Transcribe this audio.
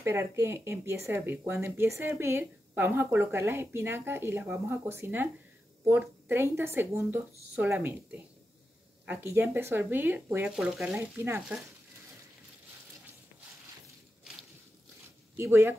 Esperar que empiece a hervir. Cuando empiece a hervir, vamos a colocar las espinacas y las vamos a cocinar por 30 segundos solamente. Aquí ya empezó a hervir, voy a colocar las espinacas y voy a